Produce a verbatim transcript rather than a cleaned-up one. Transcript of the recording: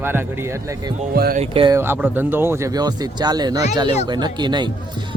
વારા ઘડીએ, એટલે કે બહુ કે આપણો ધંધો શું છે, વ્યવસ્થિત ચાલે ન ચાલે એવું કંઈ નક્કી નહીં.